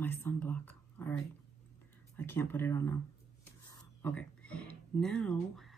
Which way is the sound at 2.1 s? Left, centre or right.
Centre.